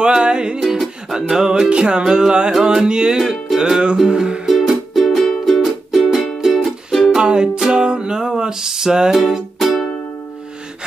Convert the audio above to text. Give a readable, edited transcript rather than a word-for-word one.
Way. I know I can rely on you. I don't know what to say.